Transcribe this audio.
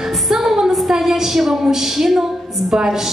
Самого настоящего мужчину с большой.